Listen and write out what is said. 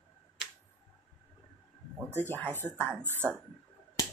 我自己还是单身。